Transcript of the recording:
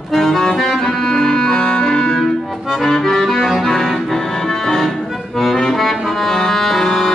(no speech)